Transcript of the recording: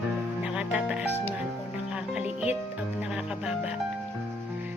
Nakatataas man o nakakaliit o nakakababa.